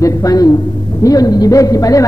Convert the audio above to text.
Tufanye nini? Hiyo ni debate pale.